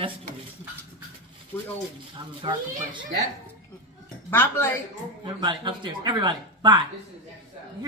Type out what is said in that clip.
Yes, please. We old. I'm dark complexion. Bye, Blake. Everybody upstairs. Everybody. Bye.